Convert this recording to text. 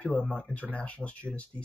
among international students these